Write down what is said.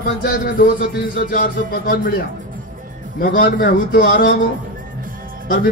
पंचायत में 200, 300, 400 मकान मिलिया। मकान में हूँ तो आराम हूँ। और भी।